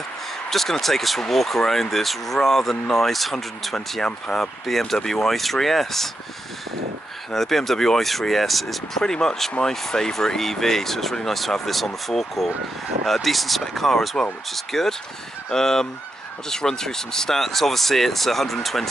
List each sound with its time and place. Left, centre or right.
0.5 s speech: centre
7.3 s speech: centre